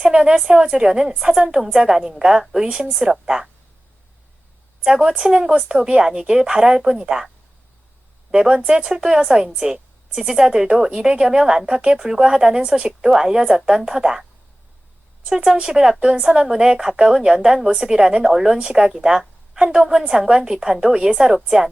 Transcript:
체면을 세워주려는 사전 동작 아닌가 의심스럽다. 짜고 치는 고스톱이 아니길 바랄 뿐이다. 네 번째 출두여서인지 지지자들도 200여 명 안팎에 불과하다는 소식도 알려졌던 터다. 출정식을 앞둔 선언문에 가까운 연단 모습이라는 언론 시각이나 한동훈 장관 비판도 예사롭지 않다.